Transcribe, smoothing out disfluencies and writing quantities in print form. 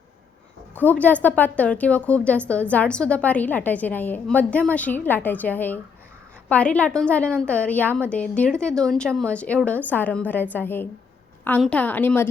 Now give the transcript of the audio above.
खूप जास्त पातळ किंवा खूप जास्त जाडसुद्धा पारी लाटायची नाही आहे, मध्यम अशी लाटायची आहे. पारी लाटून झाल्यानंतर यामध्ये 1.5 ते 2 चम्मच एवढं सारण भरायचं आहे. अंगठा आणि मधल्या.